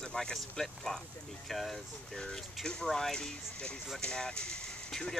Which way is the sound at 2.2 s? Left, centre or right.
Centre.